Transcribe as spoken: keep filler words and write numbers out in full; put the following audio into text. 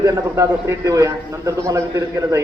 त्यांना फक्त आता सेट देऊया, नंतर तुम्हाला वितरित केलं जाईल.